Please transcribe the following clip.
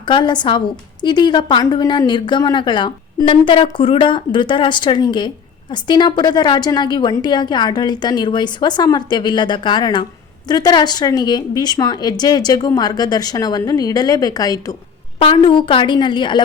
ಅಕಾಲ ಸಾವು, ಇದೀಗ ಪಾಂಡುವಿನ ನಿರ್ಗಮನಗಳ ನಂತರ ಕುರುಡ ಧೃತರಾಷ್ಟ್ರನಿಗೆ ಹಸ್ತಿನಾಪುರದ ರಾಜನಾಗಿ ಒಂಟಿಯಾಗಿ ಆಡಳಿತ ನಿರ್ವಹಿಸುವ ಸಾಮರ್ಥ್ಯವಿಲ್ಲದ ಕಾರಣ ಧೃತರಾಷ್ಟ್ರನಿಗೆ ಭೀಷ್ಮ ಹೆಜ್ಜೆ ಹೆಜ್ಜೆಗೂ ಮಾರ್ಗದರ್ಶನವನ್ನು ನೀಡಲೇಬೇಕಾಯಿತು. ಪಾಂಡುವು ಕಾಡಿನಲ್ಲಿ.